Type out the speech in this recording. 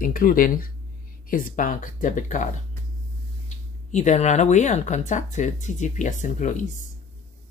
Including his bank debit card. He then ran away and contacted TTPS employees.